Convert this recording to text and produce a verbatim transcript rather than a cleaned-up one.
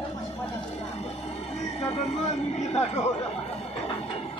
Masih banyak. Ini.